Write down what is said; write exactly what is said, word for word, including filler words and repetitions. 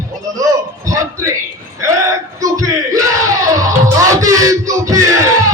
দাদা। ভদ্রে। এক দুঃখী, অতি দুঃখী।